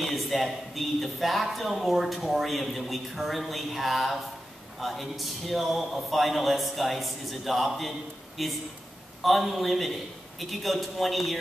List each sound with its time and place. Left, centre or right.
0.0 s a man's voice: centre